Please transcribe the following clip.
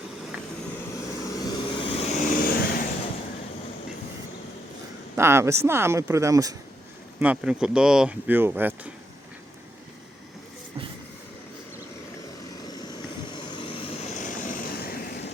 Та, весна, ми пройдемось в напрямку до бювету.